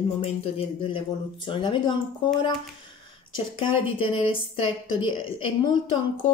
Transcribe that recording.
Momento dell'evoluzione. La vedo ancora cercare di tenere stretto, è molto ancora.